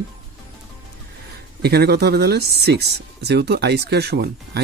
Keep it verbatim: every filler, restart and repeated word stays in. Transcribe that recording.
এখানে কত হবে তাহলে সিক্স, যেহেতু I square সমান।